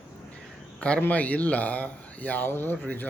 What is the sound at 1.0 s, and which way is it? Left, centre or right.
Speech, left.